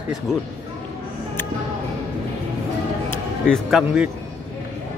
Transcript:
It's good. It's come with.